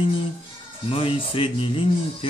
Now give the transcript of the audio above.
Линии, но и средней линии.